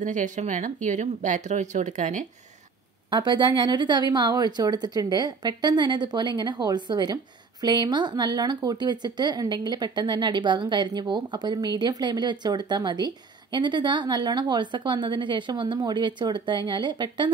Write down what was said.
ശേഷം വേണം ഈ ഒരു ബാറ്റർ ഒഴിച്ചു കൊടുക്കാൻ. അപ്പോൾ ഇതാ ഞാനൊരു തവി മാവ് ഒഴിച്ചു കൊടുത്തിട്ടുണ്ട്. പെട്ടെന്ന് തന്നെ ഇതുപോലെ ഇങ്ങനെ ഹോൾസ് വരും. ഫ്ലെയിം നല്ലോണം കൂട്ടി വെച്ചിട്ട് ഉണ്ടെങ്കിൽ പെട്ടെന്ന് തന്നെ അടിഭാഗം കരിഞ്ഞു പോകും. അപ്പോൾ ഒരു മീഡിയം ഫ്ലെയിമിൽ വെച്ച് കൊടുത്താൽ മതി. എന്നിട്ട് ഇതാ നല്ലോണം ഹോൾസൊക്കെ വന്നതിന് ശേഷം ഒന്ന് മൂടി വെച്ച് കൊടുത്തു കഴിഞ്ഞാൽ പെട്ടെന്ന്